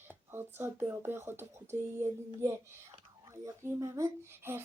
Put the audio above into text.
6 saat beraber kaldık kuzey yenince. Ama yakayım hemen. He.